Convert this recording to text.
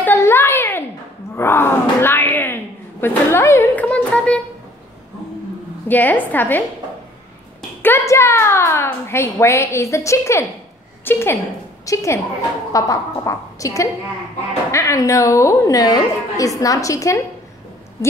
The lion. Wrong lion. Where's the lion? Come on, tap it. Yes, tap it. Good job. Hey, where is the chicken? Chicken, chicken. Pop, pop, pop, pop. Chicken? No, no, it's not chicken.